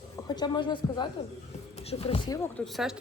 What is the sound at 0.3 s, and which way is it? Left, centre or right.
Speech, centre.